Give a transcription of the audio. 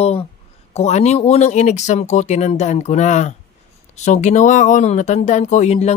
Kung ano yung unang in-exam ko, tinandaan ko na. So, ginawa ko, nung natandaan ko, yun lang.